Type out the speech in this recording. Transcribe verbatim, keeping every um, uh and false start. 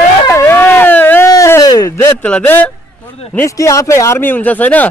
दे त्यसलाई दे, निस्की आफै आर्मी हुन्छ छैन।